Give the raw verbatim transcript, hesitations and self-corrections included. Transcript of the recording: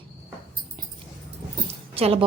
చాలా.